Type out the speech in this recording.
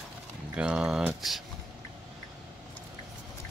Got.